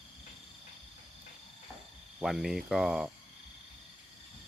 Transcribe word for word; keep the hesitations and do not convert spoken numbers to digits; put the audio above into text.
วันนี้ก็